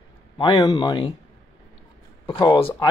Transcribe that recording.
My own money, because I